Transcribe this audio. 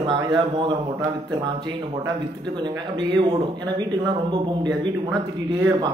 ஏதாவது மோதிரம் போட்டால் வித்துறான், செயின் போட்டால் விற்றுட்டு கொஞ்சம் அப்படியே ஓடும். ஏன்னா வீட்டுக்கெல்லாம் ரொம்ப போக முடியாது, வீட்டுக்கு போனால் திட்டிகிட்டே இருப்பாங்க.